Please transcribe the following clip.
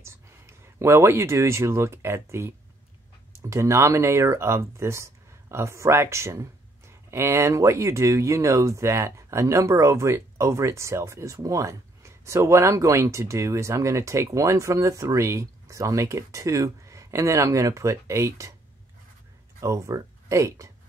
Well, what you do is you look at the denominator of this fraction, and what you do, you know that a number over itself is 1. So what I'm going to do is I'm going to take 1 from the 3, so I'll make it 2, and then I'm going to put 8 over 8.